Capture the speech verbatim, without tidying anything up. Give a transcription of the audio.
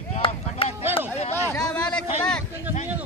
Come back, Good job, Alex, come back.